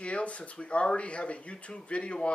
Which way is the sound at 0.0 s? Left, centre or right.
Left.